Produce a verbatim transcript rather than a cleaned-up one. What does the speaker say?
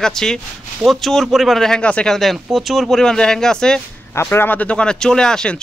দেখাচ্ছি প্রচুর পরিমাণে লেহেঙ্গা আছে এখানে, দেখেন প্রচুর পরিমাণ লেহেঙ্গা আছে। আপনারা আমাদের দোকানে চলে আসেন।